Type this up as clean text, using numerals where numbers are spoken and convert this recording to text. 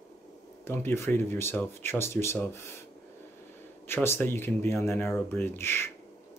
Don't be afraid of yourself. Trust yourself. Trust that you can be on that narrow bridge.